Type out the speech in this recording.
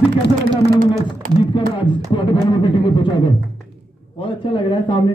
कैसा लग रहा है man of the match जीतकर आज क्वार्टर फाइनल में अपनी टीम को पहुंचाकर? बहुत अच्छा लग रहा है सामने।